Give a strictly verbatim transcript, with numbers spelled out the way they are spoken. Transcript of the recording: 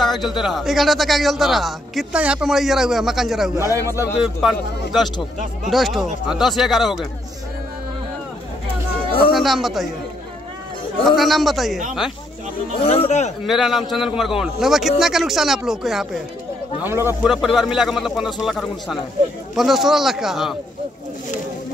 आग जलते रहा। एक घंटा तक आग जलता रहा। कितना यहाँ पे मड़ई जरा हुआ है, मकान जरा हुआ है? मड़ई मतलब कि पाँच दस ठो। दस ठो। हाँ, दस या ग्यारह हो गए। अपना नाम बताइए, अपना नाम बताइए। मेरा नाम चंदन कुमार गौड़। लगभग कितना का नुकसान है आप लोग को यहाँ पे? हम लोग का पूरा परिवार मिला के मतलब पंद्रह सोलह लाख का नुकसान है। पंद्रह सोलह लाख का। हाँ।